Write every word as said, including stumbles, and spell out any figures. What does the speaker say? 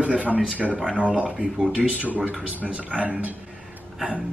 With their family together, but I know a lot of people do struggle with Christmas, and um,